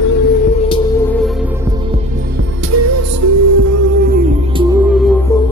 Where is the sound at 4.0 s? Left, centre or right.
Right; by 5.5 s centre.